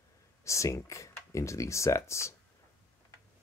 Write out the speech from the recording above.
sink into these sets.